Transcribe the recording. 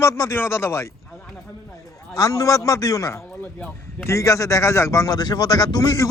মাত মাতিও না দাদা ভাই, আন্দুমাত মাতিও না। ঠিক আছে, দেখা যাক বাংলাদেশের পতাকা তুমি।